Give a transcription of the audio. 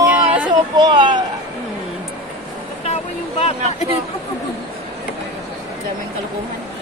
Sobo. Tawa yung bata. Daming kalokohan.